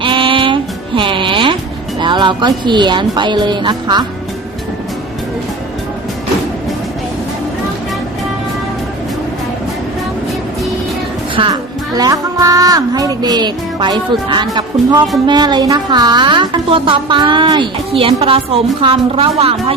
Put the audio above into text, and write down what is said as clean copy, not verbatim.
แอ แห แล้วเราก็เขียนไปเลยนะคะ ค่ะ แล้วข้างล่างให้เด็กๆ ไปฝึกอ่านกับคุณพ่อคุณแม่เลยนะคะตัวต่อไปเขียนประสมคำระหว่างพ